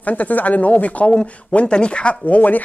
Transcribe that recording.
فانت تزعل ان هو بيقاوم وانت ليك حق وهو ليه.